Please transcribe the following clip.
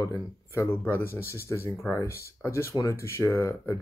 And fellow brothers and sisters in Christ, I just wanted to share a